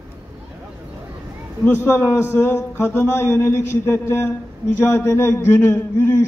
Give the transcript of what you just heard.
Uluslararası Kadına Yönelik Şiddetle Mücadele Günü yürüyüşü.